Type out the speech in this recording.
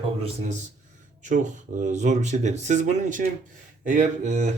Yapabilirsiniz. Çok zor bir şey değil. Siz bunun için eğer